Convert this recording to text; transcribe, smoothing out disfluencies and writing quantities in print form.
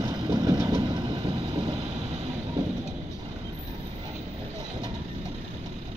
(no speech)